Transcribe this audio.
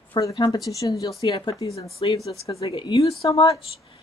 For the competitions, you'll see I put these in sleeves. It's because they get used so much.